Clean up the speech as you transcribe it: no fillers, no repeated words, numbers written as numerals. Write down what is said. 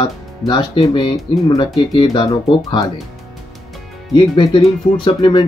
नाश्ते में इन मुनक्के के दानों को खा लें। ये एक बेहतरीन फूड सप्लीमेंट।